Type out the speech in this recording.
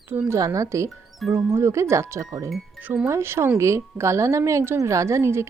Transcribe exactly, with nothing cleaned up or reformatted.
জানাতে ব্রহ্মলোকে যাত্রা করেন। সময়ের সঙ্গে গালা নামে একজন রাজা নিজেকে।